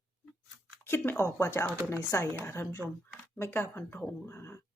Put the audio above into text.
คิดไม่ออกว่าจะเอาตัวไหนใส่อ่ะท่านผู้ชมไม่กล้าฟันธงอ่ะ